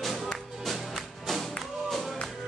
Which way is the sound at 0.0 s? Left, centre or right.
Centre.